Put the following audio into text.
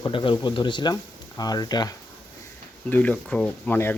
টাকার উপর ধরেছিলাম, আর এটা 2 লক্ষ মানে 1।